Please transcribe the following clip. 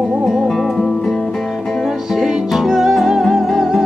Но сейчас.